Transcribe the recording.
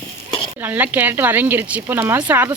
நல்லா கேரட் வதங்கிருச்சு. இப்போ நம்ம சாதம்.